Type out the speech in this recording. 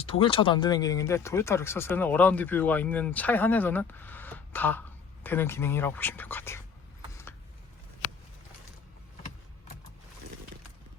독일 차도 안 되는 기능인데 도요타 렉서스는 around view가 있는 차에 한해서는 다 되는 기능이라고 보시면 될 것 같아요.